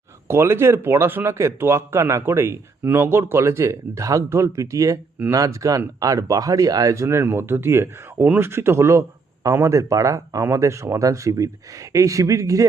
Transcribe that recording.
কলেজের পড়াশোনাকে তোয়াক্কা না করেই নগর কলেজে ঢাকঢোল পিটিয়ে নাচ গান আর বাহারি আয়োজনের মধ্য দিয়ে অনুষ্ঠিত হলো আমাদের পাড়া আমাদের সমাধান শিবির। এই শিবির ঘিরে।